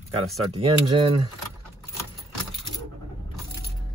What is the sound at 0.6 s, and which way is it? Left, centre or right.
Speech, centre.